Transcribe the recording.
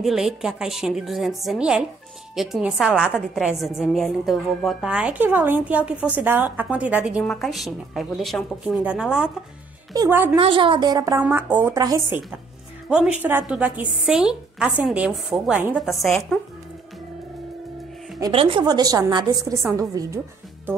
De leite, que é a caixinha de 200 ml. Eu tinha essa lata de 300 ml, então eu vou botar equivalente ao que fosse dar a quantidade de uma caixinha. Aí vou deixar um pouquinho ainda na lata e guardo na geladeira para uma outra receita. Vou misturar tudo aqui sem acender o fogo ainda, tá certo? Lembrando que eu vou deixar na descrição do vídeo.